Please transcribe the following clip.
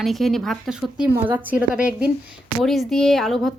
পানি খেয়ে নি। ভাতটা সত্যিই মজার ছিল। তবে একদিন মরিচ দিয়ে আলু ভর্তা।